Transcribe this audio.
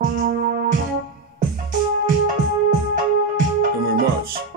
And we march.